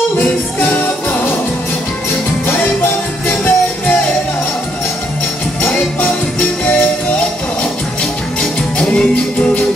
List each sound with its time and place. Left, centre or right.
0.2 s music: left
2.4 s music: left
5.9 s music: left
8.0 s music: centre